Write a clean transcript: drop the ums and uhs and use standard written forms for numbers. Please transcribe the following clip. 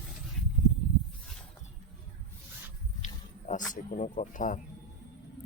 আছে কোনো কথা?